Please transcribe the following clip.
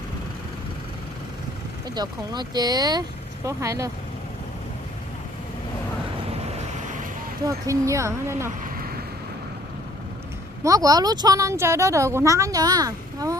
Bây giờ không nó chế có hai rồi cho kinh nhớ thế nào. Mua của lúc cho nó chơi đó rồi của nó ăn nhá.